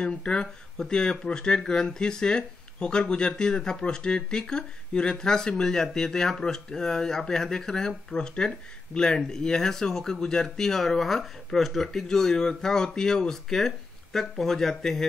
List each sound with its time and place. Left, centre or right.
0.0 s speech: centre